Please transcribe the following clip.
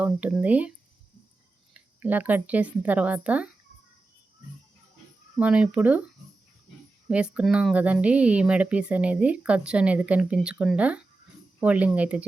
ఉంటుంది. ఇలా కట్ చేసిన తర్వాత మనం ఇప్పుడు వేసుకున్నాం కదండి ఈ మెడ పీస్ అనేది, ఖర్చు అనేది కనిపించకుండా ఫోల్డింగ్ అయితే.